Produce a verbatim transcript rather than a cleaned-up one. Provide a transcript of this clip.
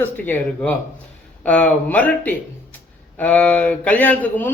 இன்ட்ரெஸ்டிங்காக இருக்கும். மிரட்டி கல்யாணத்துக்கு முன்.